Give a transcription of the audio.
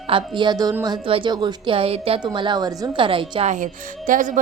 या दोन महत्त्वाच्या गोष्टी आहेत, त्या तुम्हाला आवर्जून करायच्या आहेत. त्याचबरोबर.